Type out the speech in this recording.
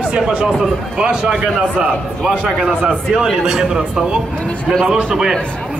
Все, пожалуйста, два шага назад. Два шага назад сделали на метр от столов, для того, чтобы